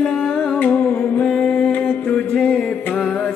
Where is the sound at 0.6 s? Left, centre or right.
Left.